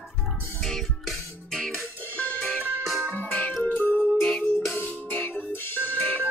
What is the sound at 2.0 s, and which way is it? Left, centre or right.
Music, left.